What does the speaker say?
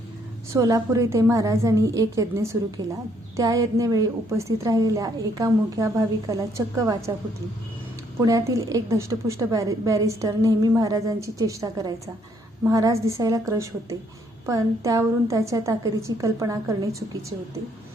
सोलापूर येथे महाराजांनी एक यज्ञ सुरू केला. त्या यज्ञवेळी उपस्थित राहिलेल्या एका मुक्या भाविकाला चक्क वाचा फुटली. पुण्यातील एक धष्टपुष्ट बॅरिस्टर नेहमी महाराजांची चेष्टा करायचा. महाराज दिसायला कृश होते, पण त्यावरून त्यांच्या ताकदीची कल्पना करणे चुकीचे होते.